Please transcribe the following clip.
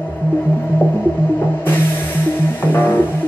(no speech)